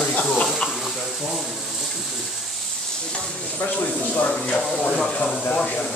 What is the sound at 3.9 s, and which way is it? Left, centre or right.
Speech, left.